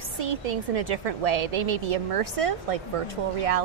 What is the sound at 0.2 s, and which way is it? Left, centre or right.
A woman's voice, right.